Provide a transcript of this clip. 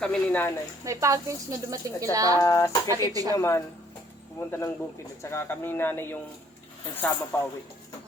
Kami ni nanay. May package na dumating At kila. saka si Katiting naman, pumunta ng bukid. At saka kami ni nanay yung nagsama pa uwi.